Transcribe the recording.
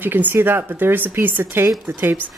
If you can see that, but there's a piece of tape. The tape's